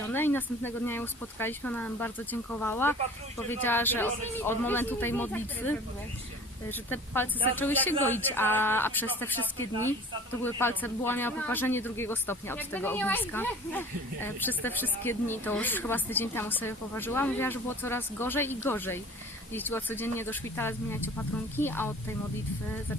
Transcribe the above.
I następnego dnia ją spotkaliśmy, ona nam bardzo dziękowała. Powiedziała, że od momentu tej modlitwy, że te palce zaczęły się goić, a przez te wszystkie dni to były palce, miała poparzenie drugiego stopnia od tego ogniska. Przez te wszystkie dni, to już chyba z tydzień temu sobie poważyła, mówiła, że było coraz gorzej i gorzej. Jeździła codziennie do szpitala zmieniać opatrunki, a od tej modlitwy